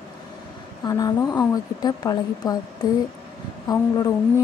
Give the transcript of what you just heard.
ஆனாலும் அவங்கக்கிட்ட பழகி பார்த்து அவங்களோட உண்மையான.